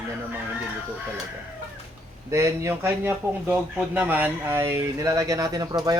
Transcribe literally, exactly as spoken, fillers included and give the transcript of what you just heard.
Yan ang mga hindi luto talaga. Then, yung kanya pong dog food naman ay nilalagyan natin ng probiotics.